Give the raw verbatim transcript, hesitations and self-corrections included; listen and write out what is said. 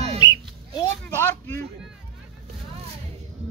Oben warten!